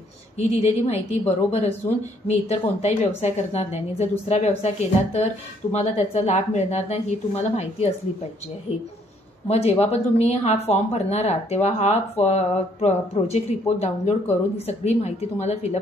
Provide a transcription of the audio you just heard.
ही दिलेली माहिती बरोबर असून मी इतर कोणताही व्यवसाय करणार नाही आणि जर दुसरा व्यवसाय केला तर तुम्हाला त्याचा लाभ मिळणार नाही, ही तुम्हाला माहिती असली पाहिजे आहे. मग जेव्हा पण तुम्ही हा फॉर्म भरणार आहात तेव्हा हा project report download करून ही सगळी माहिती तुम्हाला फिलअप.